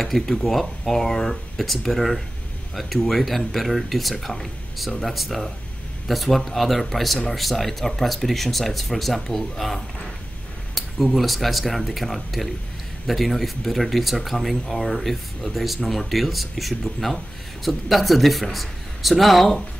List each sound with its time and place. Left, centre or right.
0.0 s speech: centre